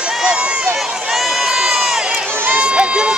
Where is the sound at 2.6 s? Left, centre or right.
Right.